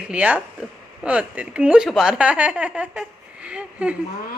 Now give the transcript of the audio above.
लिया आप तो, ओ तेरी मुंह छुपा रहा है।